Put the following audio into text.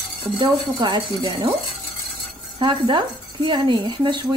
وبداو الفقاعات يبانو هكذا. كي يعني يحمى شوية.